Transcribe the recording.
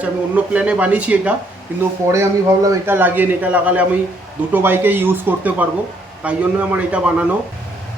আমি অন্য প্ল্যানে বানিয়েছি এটা, কিন্তু পরে আমি ভাবলাম এটা লাগিয়ে নিই, এটা লাগালে আমি দুটো বাইকেই ইউজ করতে পারবো, তাই জন্য আমার এটা বানানো।